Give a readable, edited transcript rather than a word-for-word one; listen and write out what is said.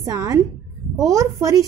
इंसान और।